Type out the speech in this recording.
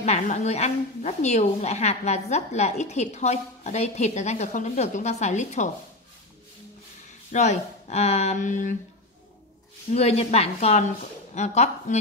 Bản mọi người ăn rất nhiều loại hạt và rất là ít thịt thôi. Ở đây thịt là danh từ không đếm được, chúng ta xài little. Rồi, người Nhật Bản còn có người.